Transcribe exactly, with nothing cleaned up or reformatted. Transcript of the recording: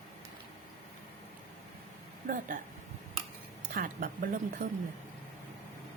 เลิศอะ ถาดแบบเบิ่มเทิมเลย